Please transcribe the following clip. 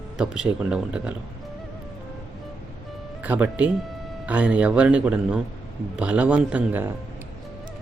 తప్పు చేయకుండా ఉండగలవు. కాబట్టి ఆయన ఎవరిని కూడాను బలవంతంగా.